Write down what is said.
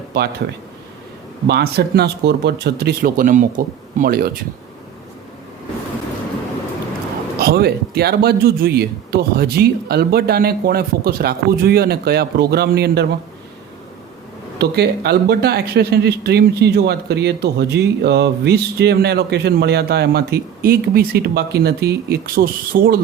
Pathway, 62ના score પર 36 લોકોને મોકો મળ્યો છે. હવે ત્યારબાદ જો જોઈએ તો હજી અલ્બર્ટાને કોણે ફોકસ રાખવું જોઈએ અને કયા પ્રોગ્રામની અંદરમાં? તો કે Alberta express entry સ્ટ્રીમ્સની જો વાત કરીએ તો હજી 20 જે એમને એલોકેશન મળ્યા હતા, એમાંથી એક બી સીટ બાકી નથી. 116.